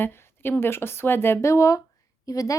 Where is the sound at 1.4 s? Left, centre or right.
Left.